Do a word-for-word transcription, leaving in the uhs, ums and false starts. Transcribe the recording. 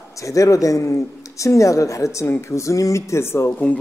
제대로 된 심리학을 가르치는 교수님 밑에서 공부.